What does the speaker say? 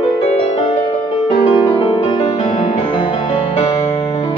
(no speech)